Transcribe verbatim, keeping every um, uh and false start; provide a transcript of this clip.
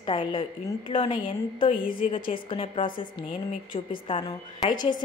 స్టైల్లో ఇంట్లోనే ఎంతో ఈజీగా చేసుకునే ప్రాసెస్ నేను మీకు చూపిస్తాను. ట్రై చేసి.